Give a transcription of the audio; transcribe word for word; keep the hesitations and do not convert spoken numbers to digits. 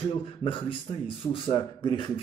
На Христа Иисуса грехи.